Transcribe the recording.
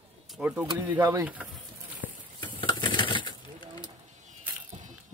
और टोकरी दिखा भाई।